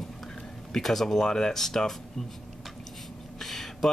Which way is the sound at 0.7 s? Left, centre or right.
Centre.